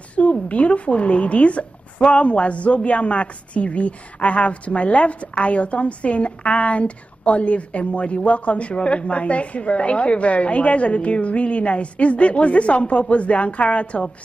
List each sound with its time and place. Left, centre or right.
0.1 s a woman's voice: left